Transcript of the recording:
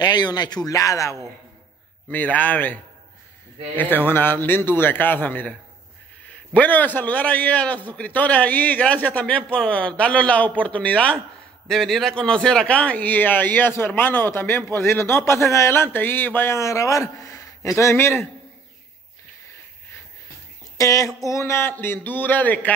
Ey, una chulada, vos. Mira, ve. Sí. Esta es una lindura de casa, mira. Bueno, saludar ahí a los suscriptores ahí. Gracias también por darnos la oportunidad de venir a conocer acá. Y ahí a su hermano también por decirles, no, pasen adelante, ahí vayan a grabar. Entonces, miren. Es una lindura de casa.